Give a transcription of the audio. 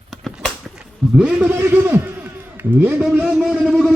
വീണ്ടും അടിക്കുന്നു. വീണ്ടും ലോങ് ഓണിന് മുകളിൽ.